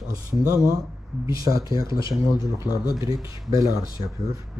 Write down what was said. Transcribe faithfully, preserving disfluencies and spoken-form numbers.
Aslında ama bir saate yaklaşan yolculuklarda direkt bel ağrısı yapıyor.